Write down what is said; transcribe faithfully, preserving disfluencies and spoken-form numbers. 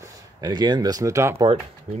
And again, missing the top part. Who